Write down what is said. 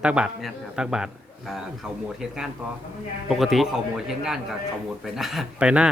ตักบาตร แม่นครับ ตักบาตร เข้าโหมดเฮ็ดงานต่อ ปกติ พอเข้าโหมดเฮ็ดงานก็เข้าโหมดไปนา ไปหน้า